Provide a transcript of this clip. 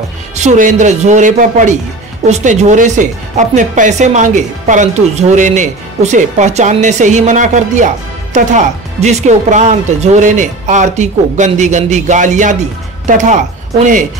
सुरेंद्र झोरे पर पड़ी। उसने झोरे से अपने पैसे मांगे, परंतु झोरे ने उसे पहचानने से ही मना कर दिया तथा जिसके उपरांत झोरे ने आरती को गंदी गंदी गालियां दी तथा उन्हें।